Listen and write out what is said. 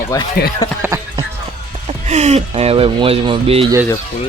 અહીંયા ભાઈ મોજમાં બેસી ગયા છે ફૂલ.